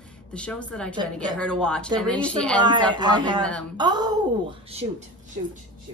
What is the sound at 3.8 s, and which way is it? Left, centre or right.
Speech, centre.